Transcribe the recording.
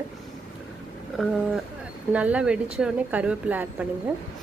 நல்லா வெடித்த உடனே கருவேப்பிலை ஆட் பண்ணுங்கள்.